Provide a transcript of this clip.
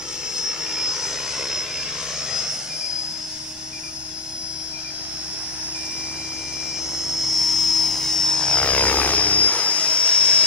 (no speech)